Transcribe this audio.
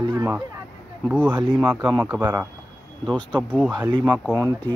हलीमा, बू हलीमा का मकबरा। दोस्तों बू हलीमा कौन थी?